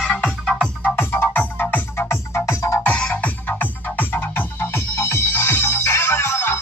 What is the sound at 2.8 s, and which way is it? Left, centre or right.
Music, centre.